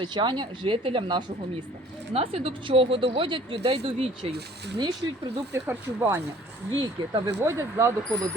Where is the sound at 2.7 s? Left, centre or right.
Right.